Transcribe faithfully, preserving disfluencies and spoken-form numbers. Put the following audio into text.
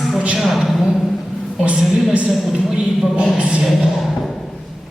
Спочатку оселилася у твоїй бабусі.